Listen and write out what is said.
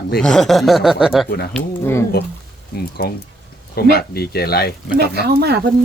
เลขที่เนาะคุณนะโอ้โหของมากดีใจไรนะครับ แม่เขามาเพิ่น